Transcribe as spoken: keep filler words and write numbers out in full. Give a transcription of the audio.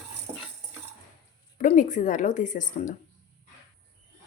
ఇప్పుడు మిక్సీ జార్లో తీసేసుకుందాం.